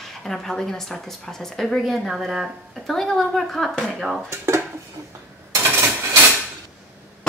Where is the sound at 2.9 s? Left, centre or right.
Centre.